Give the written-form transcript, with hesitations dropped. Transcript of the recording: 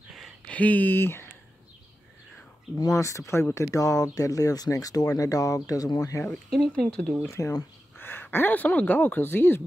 He wants to play with the dog that lives next door, and the dog doesn't want to have anything to do with him. I asked him to go because these